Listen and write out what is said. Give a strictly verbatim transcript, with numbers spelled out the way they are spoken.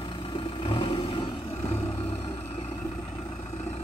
(no speech)